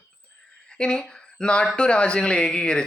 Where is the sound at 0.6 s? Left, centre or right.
Centre.